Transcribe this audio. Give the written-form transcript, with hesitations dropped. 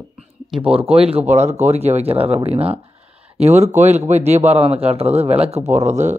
இப்போ ஒரு கோயிலுக்கு போகிறாரு, கோரிக்கை வைக்கிறாரு அப்படின்னா இவர் கோயிலுக்கு போய் தீபாராதனை காட்டுறது, விளக்கு போடுறது,